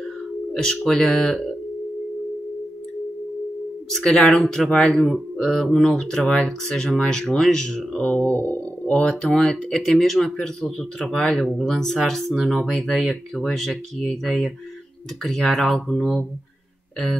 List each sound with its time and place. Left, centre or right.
0.5 s speech: centre
4.0 s speech: centre
8.4 s a sound: left
9.3 s speech: centre